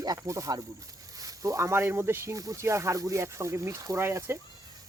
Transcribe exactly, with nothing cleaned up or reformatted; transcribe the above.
এক মুঠো হাড়গুড়ি। তো আমার এর মধ্যে শিংকুচি আর হাড়গুড়ি একসঙ্গে মিক্স করাই আছে।